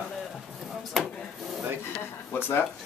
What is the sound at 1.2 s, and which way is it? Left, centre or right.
Speech, centre.